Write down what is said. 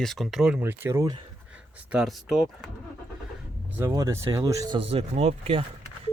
Контроль, мультируль, старт-стоп. Заводиться і глушиться з кнопки.